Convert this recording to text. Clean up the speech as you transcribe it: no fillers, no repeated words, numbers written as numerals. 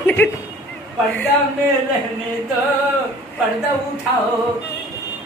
पर्दा में रहने दो, पर्दा उठाओ।